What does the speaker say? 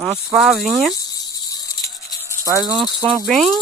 Umas favinhas. Faz um som bem.